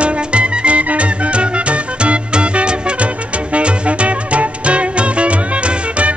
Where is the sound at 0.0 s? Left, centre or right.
Right.